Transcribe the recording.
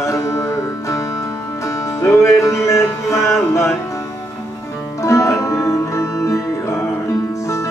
A word, though it meant my life, I'd been in the arms.